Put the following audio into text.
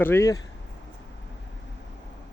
Три.